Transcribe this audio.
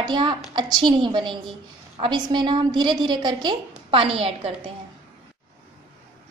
बाटियाँ अच्छी नहीं बनेंगी। अब इसमें ना हम धीरे धीरे करके पानी ऐड करते हैं।